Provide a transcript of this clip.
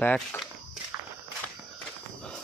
Back.